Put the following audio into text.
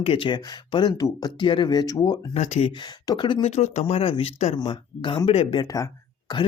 છે, પરંતુ અત્યારે વેચવો નથી. તો ખેડૂત મિત્રો, તમારા વિસ્તારમાં ગામડે બેઠા ઘરે.